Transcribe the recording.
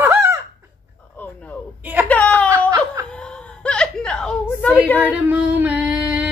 Oh no. Yeah. No! No! Not again. Savor the moment.